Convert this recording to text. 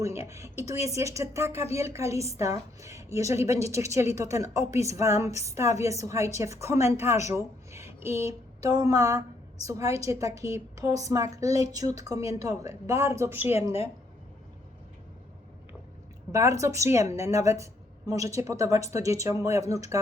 I tu jest jeszcze taka wielka lista. Jeżeli będziecie chcieli, to ten opis Wam wstawię, słuchajcie, w komentarzu. I to ma, słuchajcie, taki posmak leciutko miętowy. Bardzo przyjemny. Bardzo przyjemny. Nawet możecie podawać to dzieciom. Moja wnuczka